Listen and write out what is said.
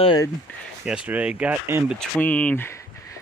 Yesterday, got in between.